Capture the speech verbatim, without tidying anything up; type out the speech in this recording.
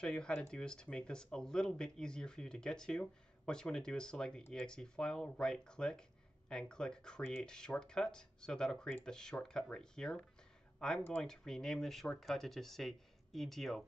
Show you how to do is to make this a little bit easier for you to get to. What you want to do is select the E X E file, right click, and click Create Shortcut. So that'll create the shortcut right here. I'm going to rename this shortcut to just say E D O.